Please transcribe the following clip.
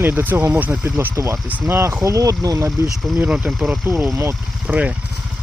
І до цього можна підлаштуватись. На холодну, на більш помірну температуру мот пре.